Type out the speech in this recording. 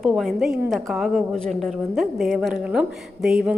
வாய்ந்த இந்த காகபுஜண்டர் வந்து தேவர்களும் தெய்வ.